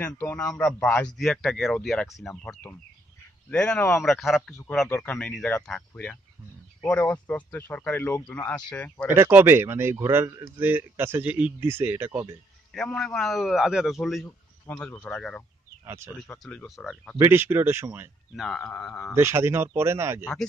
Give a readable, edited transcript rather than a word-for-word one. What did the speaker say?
তখন আমরা বাঁশ দিয়ে একটা গেরো দিয়ে রাখছিলাম প্রথম, যে না আমরা খারাপ কিছু করার দরকার নেই, জায়গা থাক কইরা। পরে আস্তে আস্তে সরকারি লোকজন আসে। এটা কবে, মানে এই ঘোড়ার যে কাছে যে ইট দিছে এটা কবে? এটা মনে করেন আগে 40-50 বছর আগে আরো। আচ্ছা, 40-45 বছর আগে, ব্রিটিশ পিরিয়ডের সময় না, দেশ স্বাধীন হওয়ার পরে না আগে?